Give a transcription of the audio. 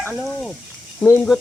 Ano? Mango.